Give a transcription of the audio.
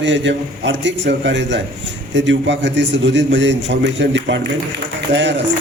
जें आर्थीक सहकार्य जाय तें दिवपा खातीर सदोदीत म्हजें इन्फॉर्मेशन डिपार्टमेंट तयार आसता.